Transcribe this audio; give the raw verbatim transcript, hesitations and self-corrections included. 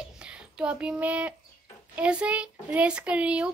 तो अभी मैं ऐसे ही रेस्ट कर रही हूँ।